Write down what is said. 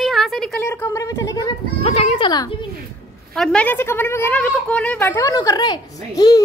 यहाँ से निकले और कमरे में चले गए, पता नहीं चला। और मैं जैसे कमरे में गया ना, बिल्कुल कोने में बैठे हुए कर रहे।